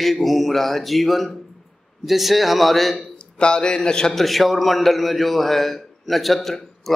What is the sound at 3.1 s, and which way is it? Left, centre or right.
A man's voice, left.